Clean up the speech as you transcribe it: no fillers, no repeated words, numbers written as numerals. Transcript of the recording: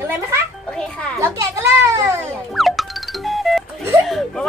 กันเลยไหมคะ โอเคค่ะ เราแกะกันเลย